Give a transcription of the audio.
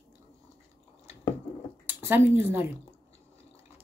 Сами не знали.